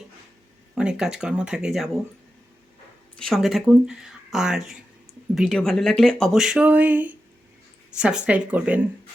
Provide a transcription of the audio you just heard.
অনেক কাজকর্ম থাকে, যাব। সঙ্গে থাকুন। আর ভিডিও ভালো লাগলে অবশ্যই সাবস্ক্রাইব করবেন।